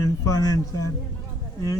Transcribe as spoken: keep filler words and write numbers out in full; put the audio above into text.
Fun and sad.